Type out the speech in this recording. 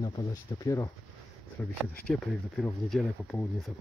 Opadać dopiero, zrobi się też cieplej, dopiero w niedzielę po południu.